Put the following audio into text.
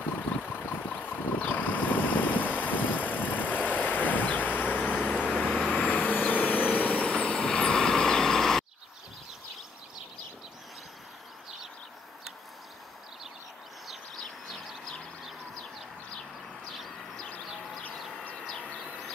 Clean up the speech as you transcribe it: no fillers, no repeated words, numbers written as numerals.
(no speech)